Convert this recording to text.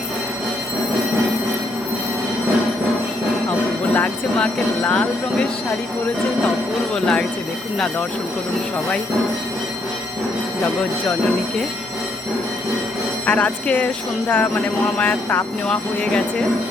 অপূর্ব লাগছে মাকে, লাল রঙের শাড়ি পরেছেন, অপূর্ব লাগছে। দেখুন না, দর্শন করুন সবাই জগৎ জননীকে। আর আজকে সন্ধ্যা মানে মহামায়ার তাপ নেওয়া হয়ে গেছে।